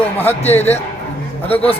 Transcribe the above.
ಮಹತ್ವ ಇದೆ. ಅದಕ್ಕೋಸ್ಕರ.